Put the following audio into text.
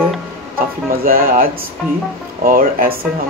काफ़ी मज़ा आया आज भी। और ऐसे हम।